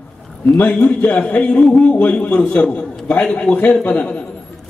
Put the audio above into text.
Man yurjaa khayruhu wa yu'manu sharuhu, waxay kuwa khayr badan.